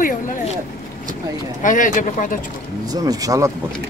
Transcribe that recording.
ولا لا؟ هاي جاب لك واحدة أكبر. زلمة مش على الأكبر.